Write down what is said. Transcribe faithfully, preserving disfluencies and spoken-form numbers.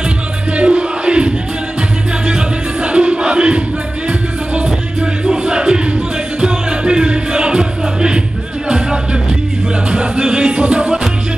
Avec les Et bien les j'ai perdu, j'ai ça toute ma vie. La clé que ça transpire, que les fous s'activent. Avec ce corps et la pilule, éclaire la place la vie. Parce qu'il a la place de qui? Tu veux la place de risque. Faut savoir que j'ai.